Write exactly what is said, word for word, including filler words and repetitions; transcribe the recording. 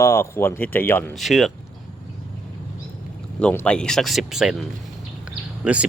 ก็ควรที่จะหย่อนเชือก ลงไปอีกสัก สิบ เซน หรือ